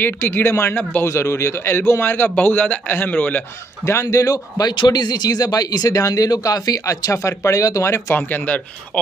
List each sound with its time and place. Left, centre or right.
0.0 s a man's voice: left
3.8 s speech: left
4.9 s speech: left
5.2 s speech: left
7.8 s a man's voice: left